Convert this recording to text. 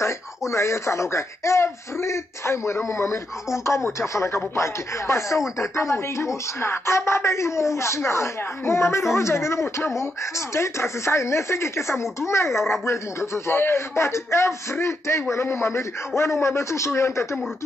O na etsala o kae? Every time wena momamedi o utlwa motho a fana ka bopaki ba seo ntate Modimo a ba be emotional. Momamedi, ho jane le motho e mong status sa ne se ke sa mo dumella hore a bue dintho tse jwang, but every day wena momamedi, wena o mametse show ya ntate Moruti.